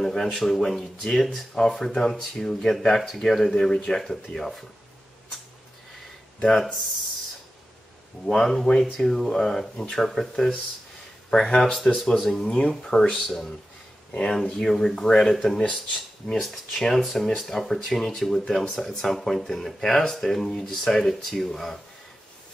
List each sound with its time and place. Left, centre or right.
0.0 s speech: centre
6.4 s speech: centre
8.3 s speech: centre
12.3 s speech: centre
13.1 s speech: centre
14.1 s speech: centre